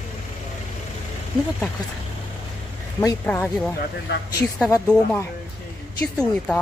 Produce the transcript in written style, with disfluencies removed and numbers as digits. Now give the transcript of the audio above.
Ну вот так вот. Мои правила чистого дома. Чистый унитаз.